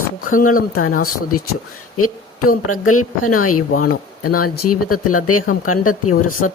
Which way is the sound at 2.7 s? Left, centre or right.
Left.